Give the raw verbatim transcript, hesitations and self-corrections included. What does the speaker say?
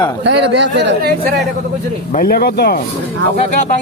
হ্যাঁ, এটা বেচ এটা। বাইলে কত?